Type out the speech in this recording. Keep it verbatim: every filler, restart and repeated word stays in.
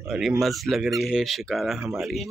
और ये मस्त लग रही है शिकारा हमारी।